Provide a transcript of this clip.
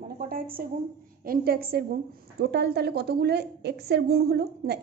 মানে কটা এক্সের গুণ? এনটা এক্সের গুণ। টোটাল তাহলে কতগুলো এক্সের গুণ হলো না?